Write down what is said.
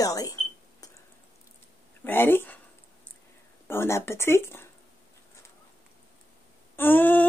Jelly. Ready? Bon appetit.